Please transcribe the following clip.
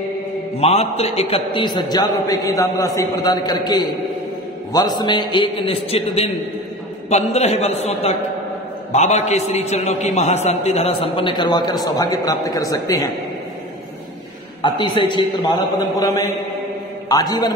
मात्र 31,000 रुपए की दान राशि प्रदान करके वर्ष में एक निश्चित दिन 15 वर्षों तक बाबा के श्री चरणों की महाशांति धारा संपन्न करवाकर सौभाग्य प्राप्त कर सकते हैं। अतिशय क्षेत्र बाड़ा पदमपुरा में आजीवन।